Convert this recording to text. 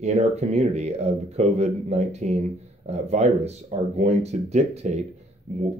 in our community of the COVID-19 virus are going to dictate